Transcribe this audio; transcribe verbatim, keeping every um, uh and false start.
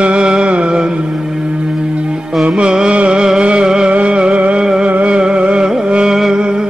أمان.